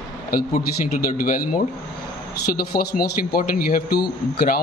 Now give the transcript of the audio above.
I'll put this into the dwell mode. So the first most important, you have to ground.